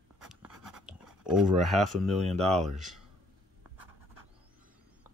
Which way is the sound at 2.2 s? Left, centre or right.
Centre.